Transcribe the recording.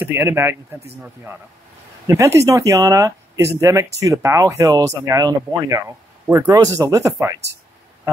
At the enigmatic Nepenthes northiana. Nepenthes northiana is endemic to the Bau Hills on the island of Borneo, where it grows as a lithophyte.